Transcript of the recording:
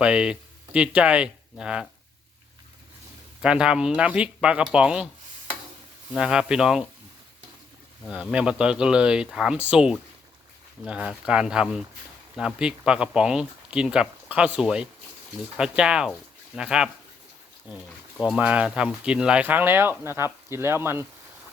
ไปติดใจนะฮะ การทำน้ำพริกปลากระป๋อง นะครับพี่น้อง แม่มาตอยก็เลยถามสูตร นะฮะการทำ น้ำพริกปลากระป๋องกินกับข้าวสวยหรือข้าวเจ้านะครับ ก็มาทำกินหลายครั้งแล้วนะครับ กินแล้วมัน